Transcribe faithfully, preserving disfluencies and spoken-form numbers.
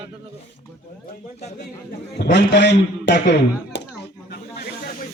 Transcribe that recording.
One point Takli.